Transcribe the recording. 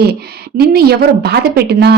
నిన్ను ఎవరు బాధ పెట్టినా.